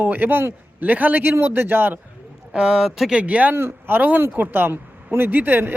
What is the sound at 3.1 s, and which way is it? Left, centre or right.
Speech, right.